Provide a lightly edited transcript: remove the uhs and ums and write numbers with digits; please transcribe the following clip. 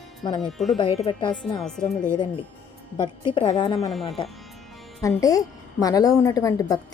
మనం ఎప్పుడు బయట పెట్టాల్సిన అవసరం లేదండి. భక్తి ప్రధానం అన్నమాట. అంటే మనలో ఉన్నటువంటి భక్తి.